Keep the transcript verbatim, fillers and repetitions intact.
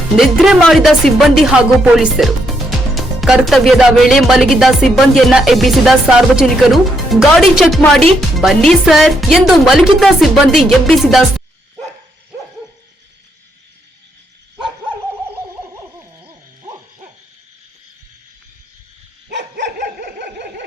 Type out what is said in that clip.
ನಿದ್ರೆ ಮಾಡಿದ ಸಿಬ್ಬಂದಿ ಹಾಗೂ ಪೊಲೀಸರು. ಕರ್ತವ್ಯದ ವೇಳೆ ಮಲಗಿದ್ದ ಸಿಬ್ಬಂದಿಯನ್ನ ಎಬ್ಬಿಸಿದ ಸಾರ್ವಜನಿಕರು. ಗಾಡಿ ಚೆಕ್ ಮಾಡಿ ಬನ್ನಿ ಸರ್ ಎಂದು ಮಲಗಿದ್ದ ಸಿಬ್ಬಂದಿ ಎಬ್ಬಿಸಿದ.